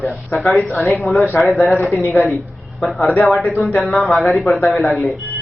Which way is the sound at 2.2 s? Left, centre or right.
Left.